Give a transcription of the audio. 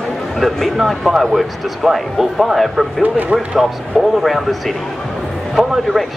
The midnight fireworks display will fire from building rooftops all around the city. Follow directions.